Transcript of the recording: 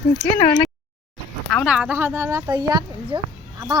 আমরা আধা আধা তৈয়ার, এই যে আধা।